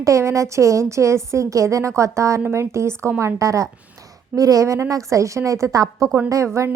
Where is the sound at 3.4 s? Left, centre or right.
Right.